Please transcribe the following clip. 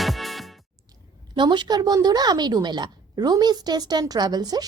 নমস্কার বন্ধুরা, আমি রুমেলা, রুমিস টেস্ট অ্যান্ড ট্রাভেলসে।